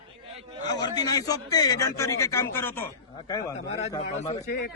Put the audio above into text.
આ વર્દી નહીં સોંપતે, એજન્ટ તરીકે કામ કરો તો. કઈ વાંધો નહીં.